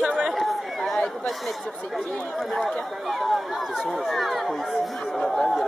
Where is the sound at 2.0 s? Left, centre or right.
Centre.